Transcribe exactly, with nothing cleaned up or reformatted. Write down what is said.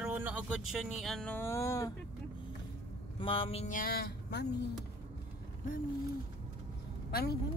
Na agad siya ni ano, mami niya. Mami. Mami. Mami, mami.